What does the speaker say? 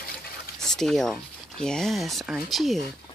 Steel. Yes, aren't you?